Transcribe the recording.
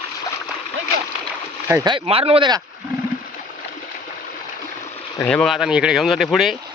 हाय हाय, मारू नको का. तर हे बघा, आता मी इकडे घेऊन जाते पुढे.